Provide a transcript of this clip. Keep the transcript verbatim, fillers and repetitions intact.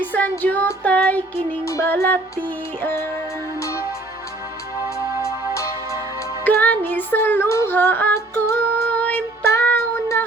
Bisan jutay kining balatian. Gani sa luha ako intawon na.